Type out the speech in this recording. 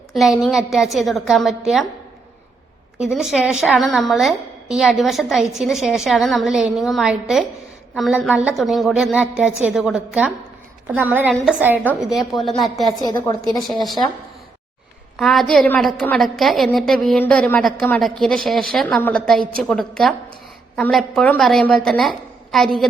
Lining attach ചെയ്ത് കൊടുക്കാൻ പറ്റുക. ഇതിന് ശേഷമാണ് നമ്മൾ ഈ അടിവശം തയ്ച്ചതിന് ശേഷമാണ് നമ്മൾ ലൈനിങ്ങുമായിട്ട് നമ്മൾ നല്ല തുണിയും കൂടി ഒന്ന് അറ്റാച്ച് ചെയ്ത് കൊടുക്കുക. അപ്പം നമ്മൾ രണ്ട് സൈഡും ഇതേപോലെ ഒന്ന് അറ്റാച്ച് ചെയ്ത് കൊടുത്തതിന് ശേഷം ആദ്യം ഒരു മടക്ക് മടക്കുക, എന്നിട്ട് വീണ്ടും ഒരു മടക്ക് മടക്കിയതിന് ശേഷം നമ്മൾ തയ്ച്ച് കൊടുക്കുക. നമ്മളെപ്പോഴും പറയുമ്പോൾ തന്നെ അരികെ.